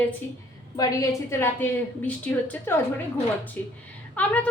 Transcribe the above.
বাড়ি গেছি তো রাতে বৃষ্টি হচ্ছে, তো অঝরে ঘুমাচ্ছি আমরা তো।